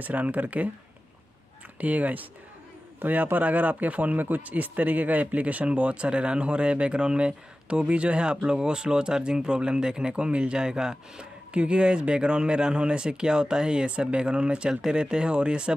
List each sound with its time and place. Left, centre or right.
0.0 s speech: right
1.8 s speech: right